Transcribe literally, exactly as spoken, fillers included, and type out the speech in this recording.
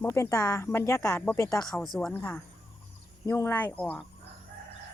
บ่เป็นตาบรรยากาศบ่เป็นตาเข้าสวนค่ะ ยุงลายออก